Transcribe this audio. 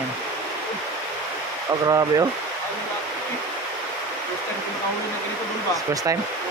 Oh, grabe oh. First time ko nakahuli ng ganito doon ba? First time?